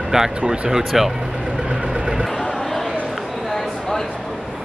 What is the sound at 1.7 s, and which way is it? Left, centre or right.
Vehicle, centre.